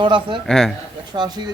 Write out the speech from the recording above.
আছে। হ্যাঁ। 180।